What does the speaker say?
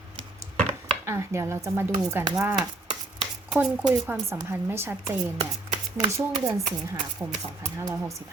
อ่ะเดี๋ยวเราจะมาดูกันว่า คนคุยความสัมพันธ์ไม่ชัดเจนเนี่ย ในช่วงเดือนสิงหาคม